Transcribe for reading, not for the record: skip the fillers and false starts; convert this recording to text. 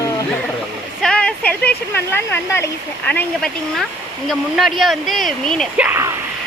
So celebration பண்ணலான்னு வந்தாலே, ஆனால் இங்கே பார்த்தீங்கன்னா இங்கே முன்னாடியே வந்து மீன்.